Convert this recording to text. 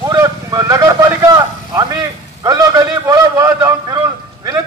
पूर्ण नगरपालिका आम्ही गल्लोगल्ली बोळा बोळा जाऊन फिरून विनंती.